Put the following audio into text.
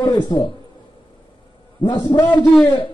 Товариство. Насправді.